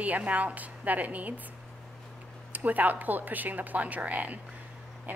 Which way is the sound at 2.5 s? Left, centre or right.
Right.